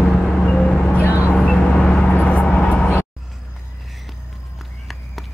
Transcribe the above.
Yeah.